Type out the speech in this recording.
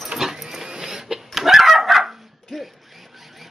Get.